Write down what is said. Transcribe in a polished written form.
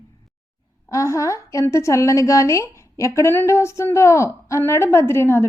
ఆహా, ఎంత చల్లని గాలి, ఎక్కడి నుండి వస్తుందో అన్నాడు బద్రీనాథుడు.